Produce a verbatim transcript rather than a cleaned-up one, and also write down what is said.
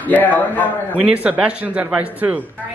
Yeah, right now, right now. We need Sebastian's advice too.